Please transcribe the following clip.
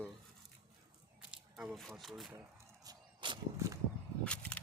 আমার ফসলটা।